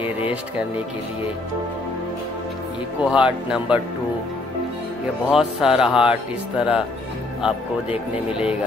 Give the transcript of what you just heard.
Rest करने के लिए। इको हाट नंबर 2, ये बहुत सारा हाट इस तरह आपको देखने मिलेगा।